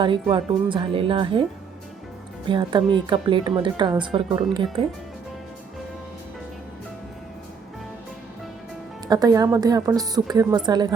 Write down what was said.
बारीक वाटून झालेला आहे. हे आता मी एका प्लेटमध्ये ट्रान्सफर करून घेते. आता यामध्ये आपण सुके मसाले.